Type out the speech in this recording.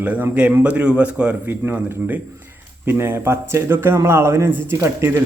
നമുക്ക് 80 രൂപ സ്ക്വയർ ഫീറ്റിന് വന്നിട്ടുണ്ട്. പിന്നെ പച്ച ഇതൊക്കെ നമ്മൾ അളവിനനുസരിച്ച് കട്ട് ചെയ്ത്.